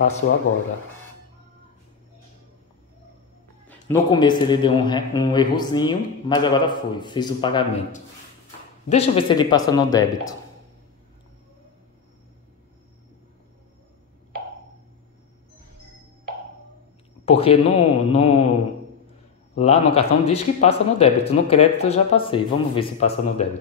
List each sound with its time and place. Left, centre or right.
3.9 s a man's voice: centre
17.2 s speech: centre